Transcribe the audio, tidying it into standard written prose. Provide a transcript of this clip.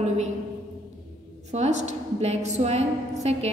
First, black soil. Second,